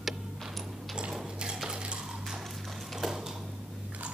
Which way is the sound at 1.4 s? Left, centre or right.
Centre.